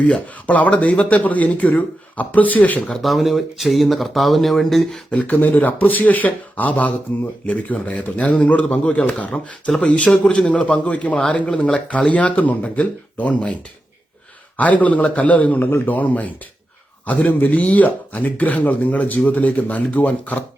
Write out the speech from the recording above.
അപ്പോൾ അവിടെ ദൈവത്തെ പ്രതി എനിക്കൊരു അപ്രിസിയേഷൻ, കർത്താവിനെ ചെയ്യുന്ന, കർത്താവിന് വേണ്ടി നിൽക്കുന്നതിന്റെ ഒരു അപ്രിസിയേഷൻ ആ ഭാഗത്തു നിന്ന് ലഭിക്കുവാനിടയായി. ഞാൻ നിങ്ങളോട് പങ്കുവയ്ക്കാനുള്ള കാരണം, ചിലപ്പോൾ ഈശോയെക്കുറിച്ച് നിങ്ങൾ പങ്കുവയ്ക്കുമ്പോൾ ആരെങ്കിലും നിങ്ങളെ കളിയാക്കുന്നുണ്ടെങ്കിൽ don't mind, ആരെങ്കിലും നിങ്ങളെ കല്ലെറിയുന്നുണ്ടെങ്കിൽ don't mind. അതിലും വലിയ അനുഗ്രഹങ്ങൾ നിങ്ങളുടെ ജീവിതത്തിലേക്ക് നൽകുവാൻ.